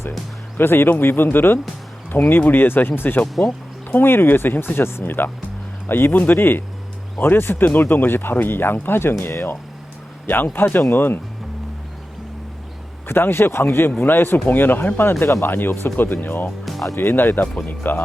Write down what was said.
그래서 이분들은 독립을 위해서 힘쓰셨고 통일을 위해서 힘쓰셨습니다. 이분들이 어렸을 때 놀던 것이 바로 이 양파정이에요. 양파정은 그 당시에 광주에 문화예술 공연을 할 만한 데가 많이 없었거든요. 아주 옛날이다 보니까.